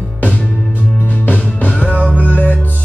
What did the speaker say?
Love lets.